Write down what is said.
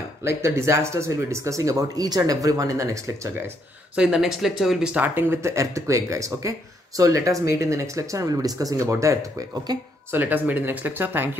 Like the disasters, we'll be discussing about each and every one in the next lecture, guys. So in the next lecture, we'll be starting with the earthquake, guys. Okay. So let us meet in the next lecture and we'll be discussing about the earthquake. Okay. So let us meet in the next lecture. Thank you.